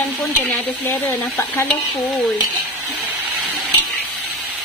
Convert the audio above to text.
Pun kena ada selera, nampak colourful.